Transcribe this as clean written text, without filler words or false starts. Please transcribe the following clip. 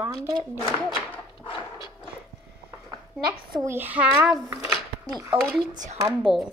On there. There we go. Next we have the Odie Tumble.